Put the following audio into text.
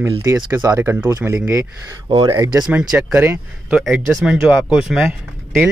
मिलती है, इसके सारे कंट्रोल्स मिलेंगे। और एडजस्टमेंट चेक करें तो एडजस्टमेंट जो आपको इसमें टिल्ट।